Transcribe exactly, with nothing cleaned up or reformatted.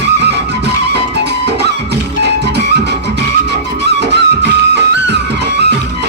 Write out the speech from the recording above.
(no speech)